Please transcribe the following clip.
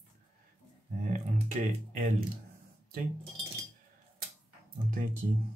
Um QL, ok? Então tem aqui.